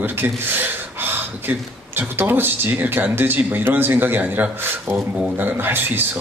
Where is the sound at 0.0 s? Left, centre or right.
Right.